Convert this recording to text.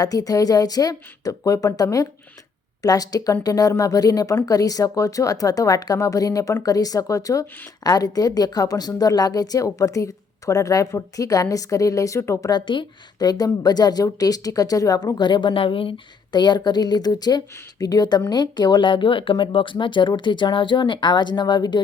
થઈ જાય છે. તો કોઈ પણ તમે પ્લાસ્ટિક કન્ટેનરમાં ભરીને પણ કરી શકો છો અથવા તો વાટકામાં ભરીને પણ કરી શકો છો. આ રીતે દેખાવ પણ સુંદર લાગે છે. ઉપરથી થોડા ડ્રાયફ્રૂટથી ગાર્નિશ કરી લઈશું ટોપરાથી. તો એકદમ બજાર જેવું ટેસ્ટી કચરિયું આપણું ઘરે બનાવી તૈયાર કરી લીધું છે. વિડીયો તમને કેવો લાગ્યો એ કમેન્ટ બોક્સમાં જરૂરથી જણાવજો અને આવા જ નવા વિડીયો.